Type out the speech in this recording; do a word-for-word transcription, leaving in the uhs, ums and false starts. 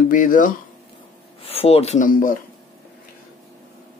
Be the fourth number.